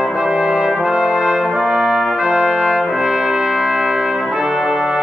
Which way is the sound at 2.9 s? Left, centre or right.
Centre.